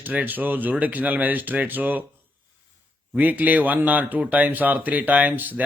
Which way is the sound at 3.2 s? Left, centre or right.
Right.